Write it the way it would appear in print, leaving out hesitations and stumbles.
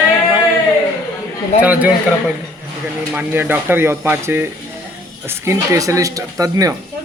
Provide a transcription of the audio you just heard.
चला, जेवण करा पहिले. ठिकाणी माननीय डॉक्टर यवतमाळचे स्किन स्पेशलिस्ट तज्ज्ञ.